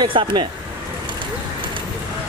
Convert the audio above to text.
एक साथ में।